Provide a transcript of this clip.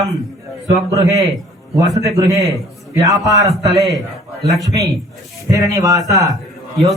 స్వగృహే వసతి గృహే వ్యాపార స్థలే లక్ష్మీ స్థిర నివాస.